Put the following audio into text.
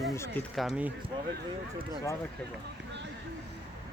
Szkitkami. Sławek chyba.